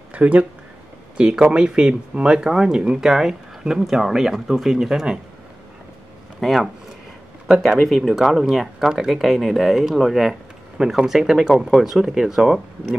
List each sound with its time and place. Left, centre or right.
0.1 s speech: right; by 5.2 s centre
6.4 s speech: centre
7.8 s speech: centre